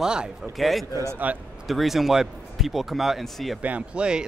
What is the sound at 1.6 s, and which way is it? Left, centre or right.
Speech, centre.